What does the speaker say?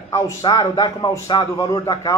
Alçar ou dar como alçado o valor da causa.